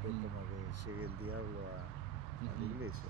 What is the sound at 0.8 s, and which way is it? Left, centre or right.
Speech, right.